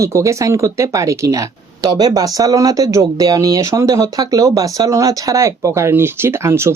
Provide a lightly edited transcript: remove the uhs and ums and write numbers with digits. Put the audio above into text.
নিকোকে sign করতে পারে কিনা। তবে বার্সেলোনাতে যোগ দেওয়া নিয়ে সন্দেহ থাকলেও বার্সেলোনা ছাড়া এক প্রকার নিশ্চিত আনসু।